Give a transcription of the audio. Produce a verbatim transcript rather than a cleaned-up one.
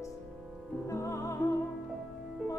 Now.